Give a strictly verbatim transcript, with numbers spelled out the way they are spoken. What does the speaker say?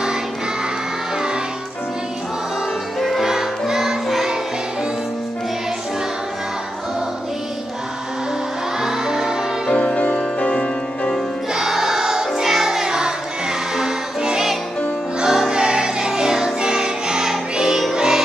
Night, behold, throughout the heavens there shone a holy light. Go tell it on the mountain, over the hills and everywhere.